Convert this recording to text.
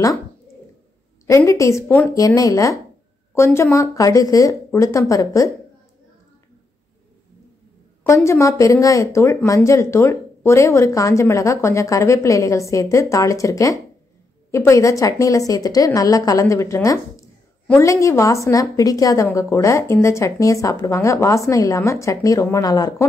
2 teaspoon எண்ணெயில் கொஞ்சமாக கடுகு, உளுத்தம்பருப்பு, கொஞ்சமாக பெருங்காயத்தூள், மஞ்சள் தூள், ஒரே ஒரு காஞ்ச மிளகாய், கொஞ்சம் கருவேப்பிலை இலைகள் சேர்த்து தாளிச்சிருக்கேன். இப்போ இதை சட்னியில் சேர்த்துட்டு நல்லா கலந்து விட்டுருங்க. முள்ளங்கி வாசனை பிடிக்காதவங்க கூட இந்த சட்னியை சாப்பிடுவாங்க. வாசனை இல்லாமல் சட்னி ரொம்ப நல்லாயிருக்கும்.